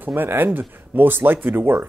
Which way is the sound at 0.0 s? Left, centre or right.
Right.